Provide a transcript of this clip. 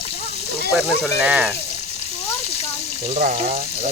சூப்பர்னு சொன்னேன். சொல்றா.